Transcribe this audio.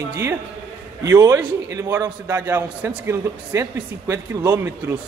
Em dia. E hoje ele mora numa cidade a uns 150 quilômetros.